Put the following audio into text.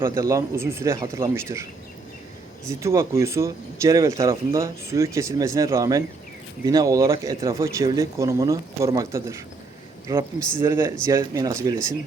Radıyallahu anh uzun süre hatırlamıştır. Zituva kuyusu Cerevel tarafında suyu kesilmesine rağmen bina olarak etrafı çevrili konumunu korumaktadır. Rabbim sizlere de ziyaret etmeyi nasip eylesin.